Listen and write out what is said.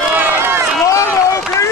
Слава Україні!